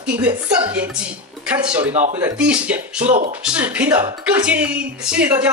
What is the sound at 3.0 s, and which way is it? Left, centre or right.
Speech, right.